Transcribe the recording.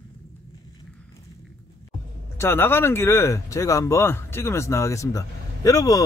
자, 나가는 길을 제가 한번 찍으면서 나가겠습니다. 여러분.